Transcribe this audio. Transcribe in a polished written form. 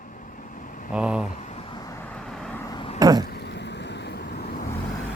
아.